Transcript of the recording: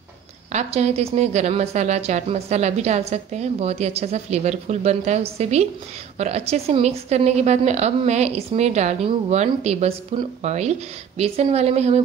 आप चाहें तो इसमें गरम मसाला, चाट मसाला भी डाल सकते हैं, बहुत ही अच्छा सा फ्लेवरफुल बनता है उससे भी। और अच्छे से मिक्स करने के बाद में अब मैं इसमें डाल रही हूँ 1 टेबलस्पून ऑयल। बेसन वाले में हमें